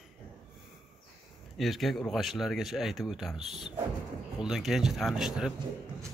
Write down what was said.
Erkak urg'ochilargacha aytib o'tamiz. Qo'ldan kelgancha tanishtirib.